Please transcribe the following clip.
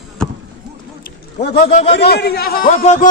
Go, go, go, go, go. Go, go, go.